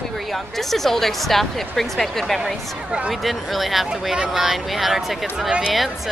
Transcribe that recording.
We were younger. Just his older stuff. It brings back good memories. We didn't really have to wait in line. We had our tickets in advance.